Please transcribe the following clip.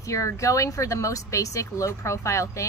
If you're going for the most basic low profile thing,